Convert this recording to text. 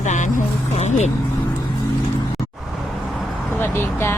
ร้านให้ลูกค้าเห็น สวัสดีจ้า